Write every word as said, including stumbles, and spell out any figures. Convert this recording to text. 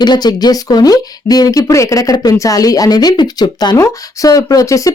ఇట్లా చెక్ చేసుకొని దీనికి ఇప్పుడు ఎక్కడెక్కడ పెంచాలి అనేది మీకు చెప్తాను. సో ఇప్పుడు వచ్చేసి.